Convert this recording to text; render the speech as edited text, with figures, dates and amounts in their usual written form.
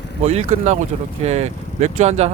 뭐 일 끝나고 저렇게 맥주 한잔.